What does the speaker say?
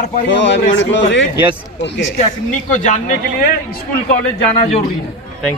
So I'm going to close it. Yes. इस technique को जानने के लिए स्कूल कॉलेज जाना जरूरी है। Thank.